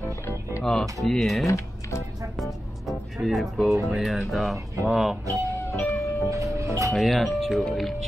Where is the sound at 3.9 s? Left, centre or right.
Centre.